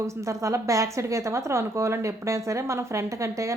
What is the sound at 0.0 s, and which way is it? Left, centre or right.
A woman's voice, right.